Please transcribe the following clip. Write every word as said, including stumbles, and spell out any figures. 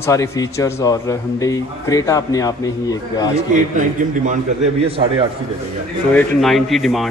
सारे फीचर्स और Hyundai Creta अपने आप में ही एक आज ये एट नाइन्टी हम डिमांड कर रहे हैं भैया, साढ़े आठ की दे देंगे। सो eight ninety demand.